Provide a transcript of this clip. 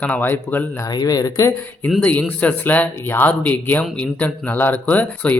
வாய்ப்புகள் நிறையவே இருக்குது. இந்த யங்ஸ்டர்ஸில் யாருடைய கேம் இன்டென்ட் நல்லா இருக்கும், ஸோ.